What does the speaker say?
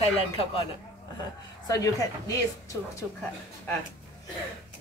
Thailand เขาก่อนอ่ะ So you can this to cut อ่ะ.